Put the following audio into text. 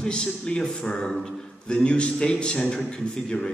Explicitly affirmed the new state-centric configuration.